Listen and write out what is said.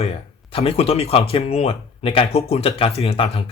ทำให้คุณต้องมีความเข้มงวดในการควบคุมจัดการสิ่งต่างๆทาง